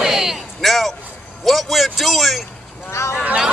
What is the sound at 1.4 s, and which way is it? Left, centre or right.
A man's voice, centre.